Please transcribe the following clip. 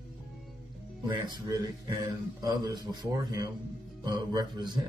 Lance Reddick and others before him represent.